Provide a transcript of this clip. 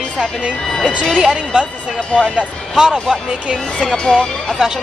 Happening. It's really adding buzz to Singapore, and that's part of what making Singapore a fashion